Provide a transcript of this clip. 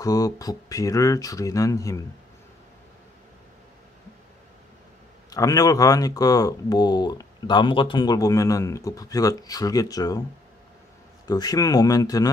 그 부피를 줄이는 힘. 압력을 가하니까 뭐 나무 같은 걸 보면은 그 부피가 줄겠죠. 그 휨 모멘트는.